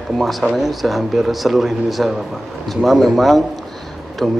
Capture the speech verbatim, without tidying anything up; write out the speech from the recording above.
Pemasarannya sudah hampir seluruh Indonesia, Bapak. Cuma memang.